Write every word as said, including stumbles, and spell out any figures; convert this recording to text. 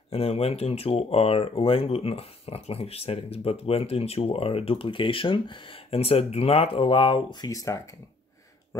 And then went into our language, no, not language settings, but went into our duplication and said, do not allow fee stacking.